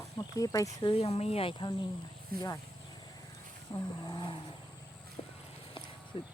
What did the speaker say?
เมื่อกี้ไปซื้อยังไม่ใหญ่เท่านี้ ใหญ่ อ๋อ สุด